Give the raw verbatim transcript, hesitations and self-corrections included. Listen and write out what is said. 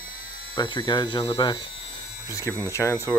Battery gauge on the back. I've just given the chainsaw.